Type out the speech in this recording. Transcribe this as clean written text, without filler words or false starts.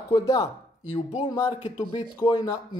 Tako da, i u bull marketu Bitcoina.